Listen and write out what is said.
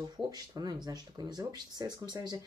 Общества, ну, я не знаю, что такое низовое общество в Советском Союзе.